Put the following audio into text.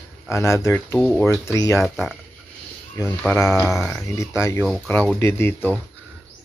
Another 2 or 3 yata. Yun, para hindi tayo crowded dito.